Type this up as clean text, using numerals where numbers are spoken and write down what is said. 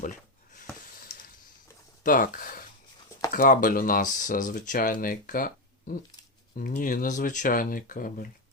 Так, кабель у нас звичайний. Ні, не звичайний кабель.